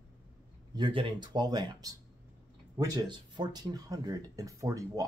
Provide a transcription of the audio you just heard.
You're getting 12 amps, which is 1440 watts.